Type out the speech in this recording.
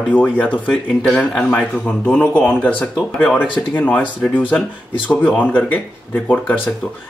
Audio या तो फिर internal and microphone दोनों को ऑन कर सकते हो। यहाँ पे और एक सेटिंग है नॉइस रिड्यूशन, इसको भी ऑन करके रिकॉर्ड कर सकते हो।